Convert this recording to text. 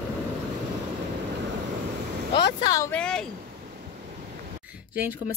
Ô, sol, vem! Gente, começou.